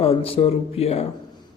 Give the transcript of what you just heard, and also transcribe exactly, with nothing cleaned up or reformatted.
પાંચસો રૂપિયા.